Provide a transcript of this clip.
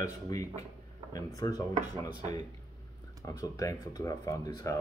Last week, and first I just want to say I'm so thankful to have found this house.